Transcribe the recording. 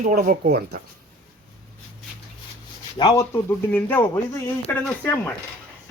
ಓಡಬೇಕು ಅಂತ. ಯಾವತ್ತು ದುಡ್ಡಿನಿಂದ ಹೋಗ್ಬೇಕು. ಇದು ಈ ಕಡೆನೂ ಸೇಮ್ ಮಾಡಿ.